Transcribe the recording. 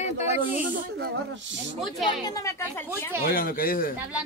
Escuchen, no me alcanza el tiempo. Oigan lo que dice.